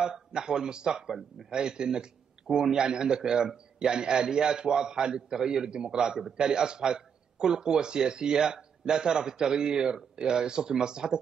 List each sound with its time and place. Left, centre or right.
0.0 s a man's voice: centre